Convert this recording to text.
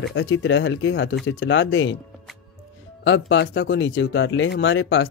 अच्छी तरह हल्के हाथों से चला दें। अब पास्ता को नीचे उतार लें। हमारे पास्ता।